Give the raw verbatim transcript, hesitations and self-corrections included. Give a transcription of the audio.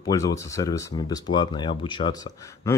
Пользоваться сервисами бесплатно и обучаться. Ну.